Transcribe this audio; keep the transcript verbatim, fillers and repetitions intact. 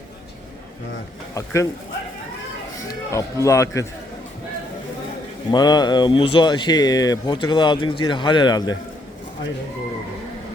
Akın. Abdullah Akın. Bana e, muza şey e, portakal aldığınız yeri hal herhalde. Aynen doğru.